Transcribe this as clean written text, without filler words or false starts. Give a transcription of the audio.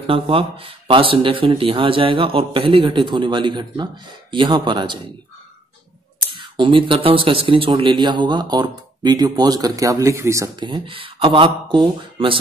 घटना को आप पास्ट इंडेफिनिट यहां आ जाएगा और पहले घटित होने वाली घटना यहां पर आ जाएगी। उम्मीद करता हूं इसका स्क्रीनशॉट ले लिया होगा और वीडियो पॉज करके आप लिख भी सकते हैं। अब आपको मैं।